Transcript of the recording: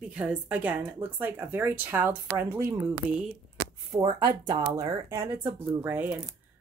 Because again, it looks like a very child-friendly movie for $1, and it's a Blu-ray. And